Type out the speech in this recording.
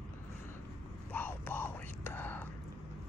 Pau-pau ita.